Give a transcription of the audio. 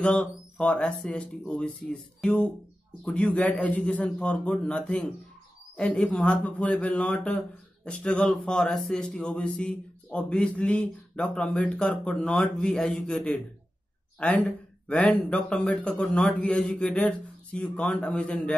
For SC, ST, OBCs. Could you get education for good? Nothing. And if Mahatma Phule will not struggle for SC, ST, OBC, obviously Dr. Ambedkar could not be educated. And when Dr. Ambedkar could not be educated, so you can't imagine that.